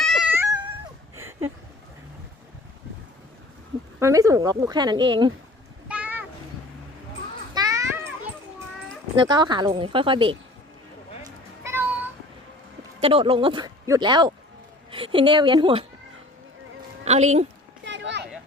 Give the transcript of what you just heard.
มันไม่สูงหรอกลูกแค่นั้นเอง ตา ตาเวียนหัว แล้วก็เอาขาลงค่อยๆเบรก กระโดดลงก็ หยุดแล้วทีเน่เวียนหัว เอาลิง ช่วยด้วย